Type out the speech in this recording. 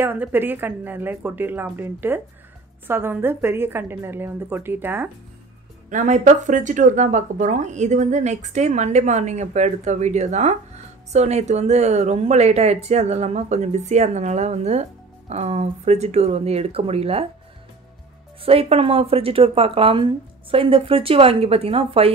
வந்து பெரிய கண்டெய்னர்லேயே கொட்டிடலாம் அப்படின்ட்டு. ஸோ அதை வந்து பெரிய கண்டெய்னர்லேயே வந்து கொட்டிட்டேன். நம்ம இப்போ ஃப்ரிட்ஜ் டூர் தான் பார்க்க போகிறோம். இது வந்து next day Monday morning இப்போ எடுத்த வீடியோ தான். ஸோ நேற்று வந்து ரொம்ப லேட் ஆகிடுச்சு. அது இல்லாமல் கொஞ்சம் பிஸியாக இருந்தனால வந்து ஃப்ரிட்ஜ் டூர் வந்து எடுக்க முடியல. ஸோ இப்போ நம்ம ஃப்ரிட்ஜ் டூர் பார்க்கலாம். ஸோ இந்த ஃப்ரிட்ஜு வாங்கி பார்த்திங்கன்னா 5